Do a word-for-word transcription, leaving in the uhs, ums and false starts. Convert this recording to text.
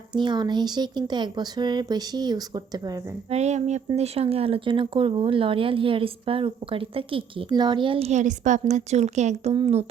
আপনি অনায়াসেই কিন্তু এক বছরের বেশি ইউজ করতে পারবেন। এবারে আমি আপনাদের সঙ্গে আলোচনা করব L'Oréal hair spare উপকারিতা কী কী। L'Oréal hair spa আপনার চুলকে একদম নতুন।